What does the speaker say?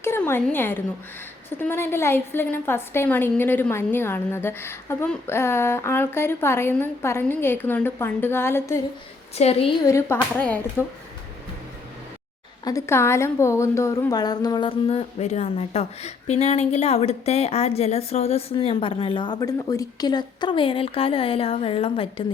മഞ്ഞായിരുന്നു. സത്യം പറഞ്ഞാൽ എന്റെ ലൈഫിലിങ്ങനെ ഫസ്റ്റ് ടൈമാണ് ഇങ്ങനെ ഒരു മഞ്ഞ് കാണുന്നത്. അപ്പം ആൾക്കാർ പറഞ്ഞും കേൾക്കുന്നുണ്ട്, പണ്ട് കാലത്തൊരു ചെറിയൊരു പാറയായിരുന്നു അത്. കാലം പോകുന്തോറും വളർന്ന് വളർന്ന് വരുവാണ് കേട്ടോ. പിന്നെ ആണെങ്കിൽ അവിടുത്തെ ആ ജലസ്രോതസ്സെന്ന് ഞാൻ പറഞ്ഞല്ലോ, അവിടുന്ന് ഒരിക്കലും എത്ര വേനൽക്കാലം ആയാലും ആ വെള്ളം വറ്റുന്നില്ല.